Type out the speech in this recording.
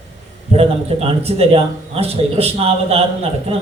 ഇവിടെ നമുക്ക് കാണിച്ചു തരാം. ആ ശ്രീകൃഷ്ണാവതാരം നടക്കണം.